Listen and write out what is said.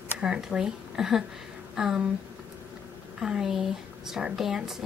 Currently. I start dance.